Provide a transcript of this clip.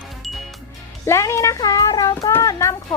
และนี่นะคะเราก็นำของ